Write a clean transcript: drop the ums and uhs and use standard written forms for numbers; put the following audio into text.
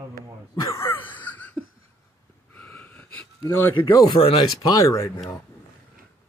You know, I could go for a nice pie right now.